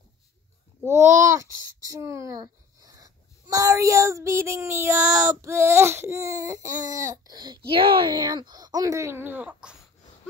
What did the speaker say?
What, Junior? Mario's beating me up. Yeah, I am. I'm beating you up.